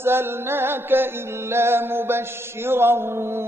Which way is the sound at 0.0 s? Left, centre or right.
Right.